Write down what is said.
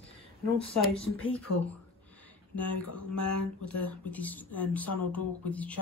And also some people. You know, we've got a little man with his son or daughter, with his child.